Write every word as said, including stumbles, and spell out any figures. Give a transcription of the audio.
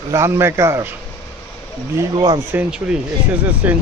Run maker, big one, Century, S S S.